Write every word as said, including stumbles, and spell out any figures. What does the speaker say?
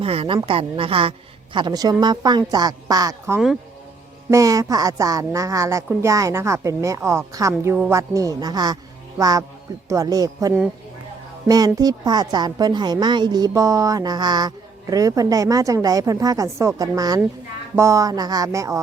หาน้ำกันนะคะ ค่ะท่านผู้ชมมาฟังจากปากของ แม่พระอาจารย์นะคะ และคุณยายนะคะ เป็นแม่ออกคำอยู่วัดนี้นะคะ ว่าตัวเลขเพิ่น แมนที่พระอาจารย์เพิ่นให้มาอีหลีบอนะคะ หรือเพิ่นได้มาจังใดเพิ่นพากันโศกกันหมานบอนะคะ แม่ออก